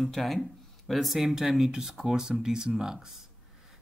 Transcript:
Time, but at the same time need to score some decent marks.